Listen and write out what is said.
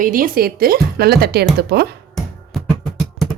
இதையும் சேர்த்து நல்லா தட்டி எடுத்துப்போம்.